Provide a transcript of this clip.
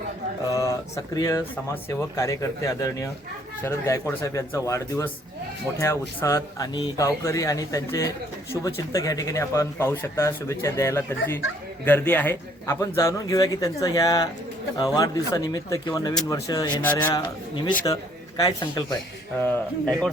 सक्रिय समाजसेवक कार्यकर्ते आदरणीय शरद गायकवाड साहेब यांचा वाढदिवस मोठ्या उत्साहात आणि गावकरी आणि त्यांचे शुभचिंतक या ठिकाणी आपण पाहू शकता. शुभेच्छा द्यायला त्यांची गर्दी आहे. आपण जाणून घेऊया की त्यांचं ह्या वाढदिवसानिमित्त किंवा नवीन वर्ष येणाऱ्या निमित्त काय संकल्प आहे. गायकवाड.